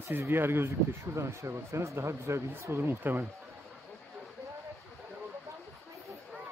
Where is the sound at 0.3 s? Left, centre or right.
Right.